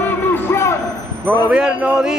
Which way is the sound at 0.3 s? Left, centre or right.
Left.